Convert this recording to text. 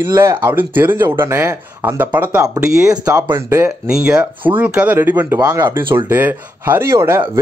இல்லை அப்படின்னு தெரிஞ்ச உடனே அந்த படத்தை அப்படியே ஸ்டாப் பண்ணிட்டு நீங்கள் ஃபுல் கதை ரெடி பண்ணிட்டு வாங்க அப்படின்னு சொல்லிட்டு ஹரியோட.